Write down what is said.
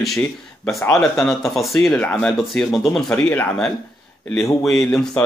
شيء، بس عادة التفاصيل العمل بتصير من ضمن فريق العمل اللي هو اللي.